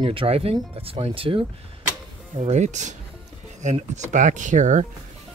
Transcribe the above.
You're driving, that's fine too. All right, and it's back here.